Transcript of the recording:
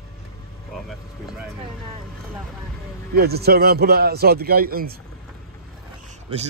Well, I'm going to have to swim round. Turn out and pull out that. Yeah, just turn around, put that outside the gate, and this is.